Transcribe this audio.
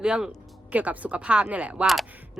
เรื่องเกี่ยวกับสุขภาพเนี่ยแหละว่า